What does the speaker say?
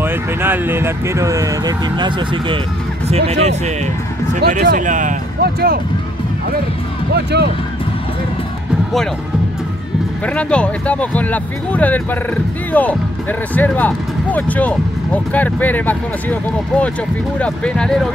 El penal, el arquero de Gimnasia, así que se merece la... ¡Pocho! A ver, Pocho. A ver. Bueno, Fernando, estamos con la figura del partido de reserva, Pocho, Oscar Pérez, más conocido como Pocho, figura penalero.